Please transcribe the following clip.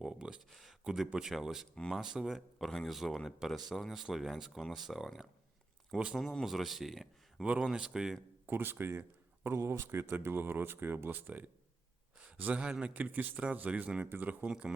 Область, куди почалось масове організоване переселення слов'янського населення, в основному з Росії, Воронезької, Курської, Орловської та Білогородської областей. Загальна кількість втрат за різними підрахунками.